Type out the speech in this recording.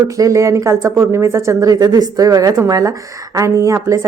उठलेले आणि कालचा पौर्णिमेचा चंद्र इथं दिसतोय बघा तुम्हाला. आणि आपले.